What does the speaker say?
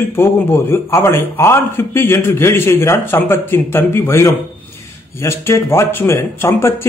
போகும்போது அவளை ஆண் ஹிப்பி என்று கேலி செய்கிறான் சம்பத்தின் தம்பி வைரம். Estate watchman சம்பத்தின்.